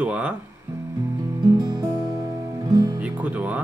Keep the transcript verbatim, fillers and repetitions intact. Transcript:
와 이 코드와.